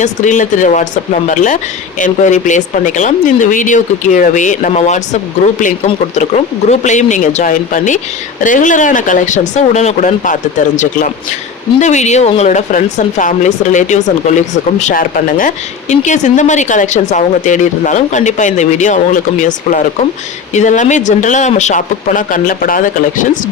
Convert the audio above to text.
ஸ்க்ரீனில் தெரியுற வாட்ஸ்அப் நம்பரில் என்கொயரி ப்ளேஸ் பண்ணிக்கலாம். இந்த வீடியோவுக்கு கீழவே நம்ம வாட்ஸ்அப் குரூப் லிங்க்கும் கொடுத்துருக்குறோம். குரூப்லேயும் நீங்கள் ஜாயின் பண்ணி ரெகுலரான கலெக்ஷன்ஸை உடனுக்குடன் பார்த்து தெரிஞ்சுக்கலாம். இந்த வீடியோ உங்களோட friends and families, relatives and கொலீக்ஸுக்கும் share பண்ணுங்கள். இன்கேஸ் இந்த மாதிரி கலெக்ஷன்ஸ் அவங்க தேடி இருந்தாலும் கண்டிப்பாக இந்த வீடியோ அவங்களுக்கும் யூஸ்ஃபுல்லாக இருக்கும். இதெல்லாமே ஜென்ரலாக நம்ம ஷாப்புக்கு போனால் கண்ணில் படாத கலெக்ஷன்ஸ்.